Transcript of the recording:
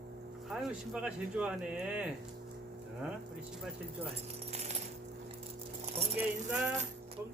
아유, 심바가 제일 좋아하네. 어? 우리 심바 제일 좋아해. 번개 인사.